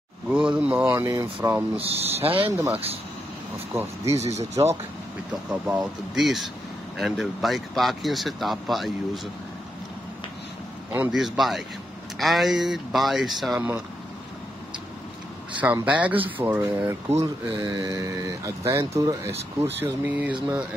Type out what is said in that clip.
Good morning from Sandmax. Of course, this is a joke. We talk about this and the bike packing setup I use on this bike. I buy some bags for cool adventure, excursionism.